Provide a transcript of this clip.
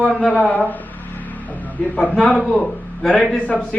214 varieties of.